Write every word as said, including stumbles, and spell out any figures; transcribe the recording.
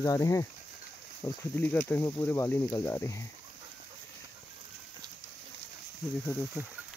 जा रहे हैं और खुजली करते हुए पूरे बाल ही निकल जा रहे हैं। ये देखो दोस्तों।